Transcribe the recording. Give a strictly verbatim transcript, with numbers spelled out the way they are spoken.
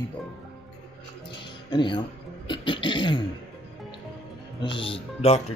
Anyhow, this is Doctor